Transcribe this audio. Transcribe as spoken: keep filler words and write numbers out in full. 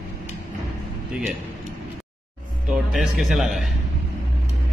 ठीक है, तो टेस्ट कैसे लगा है?